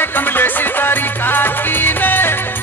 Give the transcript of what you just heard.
कमलेश तारी काकी ने।